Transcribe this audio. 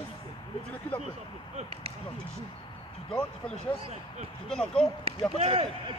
Et tu recules après. Non, tu joues, tu donnes, tu fais le geste, tu donnes encore, et après tu recules.